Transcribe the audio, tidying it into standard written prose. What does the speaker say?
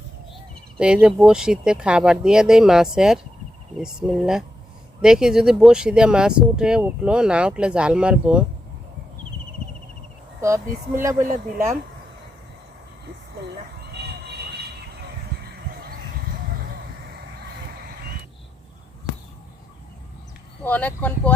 তো এই যে বড়শিতে খাবার দিয়ে দেই মাছের, বিসমিল্লাহ। দেখি যদি বড়শি দিয়ে মাছ উঠে উঠলো, না উঠলে জাল মারবো। তো বিসমিল্লাহ বলে দিলাম, বিসমিল্লাহ। অনেকক্ষণ পর।